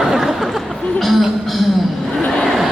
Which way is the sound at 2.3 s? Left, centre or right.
Centre.